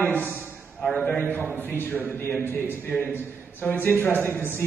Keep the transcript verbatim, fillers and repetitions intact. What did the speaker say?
Are a very common feature of the D M T experience. So it's interesting to see.